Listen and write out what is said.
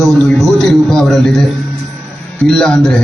ಒಂದು ವಿಭೂತಿ ರೂಪ ಅವರಲ್ಲಿದೆ. ಇಲ್ಲ ಅಂದರೆ.